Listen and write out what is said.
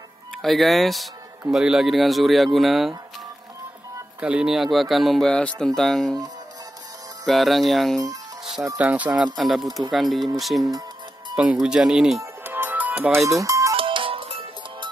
Hai guys, kembali lagi dengan Surya Guna. Kali ini aku akan membahas tentang barang yang sedang sangat Anda butuhkan di musim penghujan ini. Apakah itu?